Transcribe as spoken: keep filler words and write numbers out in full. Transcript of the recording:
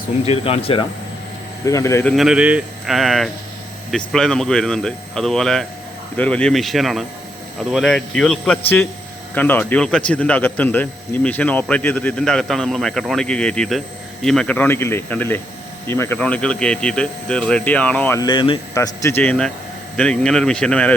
Zoom ചെയ്ത് കാണിച്ചു തരാം. ഇത് കണ്ടില്ലേ, ഇതിങ്ങനെ ഒരു ഡിസ്പ്ലേ നമുക്ക് വരുന്നുണ്ട്. അതുപോലെ ഇതൊരു വലിയ മെഷീനാണ്. അതുപോലെ ഡ്യുവൽ ക്ലച്ച് കണ്ടോ, ഡ്യുവൽ ക്ലച്ച് ഇതിന്റെ അകത്തുണ്ട്. ഈ മെഷീൻ ഓപ്പറേറ്റ് ചെയ്തിട്ട് ഇതിന്റെ അകത്താണ് നമ്മൾ മെക്കട്രോണിക് കയറ്റിയിട്ട്, ഈ മെക്കട്രോണിക്കില്ലേ, കണ്ടില്ലേ, ഈ മെക്കട്രോണിക്കുകൾ കയറ്റിയിട്ട് ഇത് റെഡി ആണോ അല്ലേ എന്ന് ടെസ്റ്റ് ചെയ്യുന്ന ഇതിന് ഇങ്ങനെ ഒരു മെഷീന്റെ മേലെ.